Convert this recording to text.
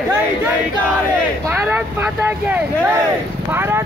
Bharat Mata Ki Bharat.